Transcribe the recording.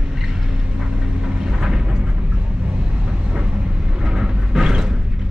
(no speech)